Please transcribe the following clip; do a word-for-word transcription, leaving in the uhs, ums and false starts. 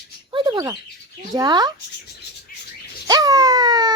ওই তো বাঘা, যা।